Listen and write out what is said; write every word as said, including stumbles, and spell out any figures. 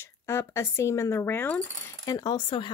Up a seam in the round and also have